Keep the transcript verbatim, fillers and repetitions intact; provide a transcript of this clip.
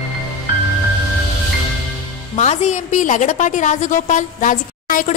మాజీ ఎంపీ లగడపాటి రాజగోపాల్ రాజకీయ నాయకుడు.